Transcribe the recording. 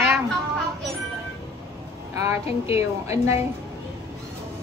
Không? Rồi, thank you. In đi.